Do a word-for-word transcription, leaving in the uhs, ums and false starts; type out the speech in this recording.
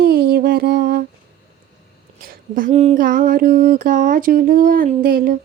బంగారు గాజులు అందెలు.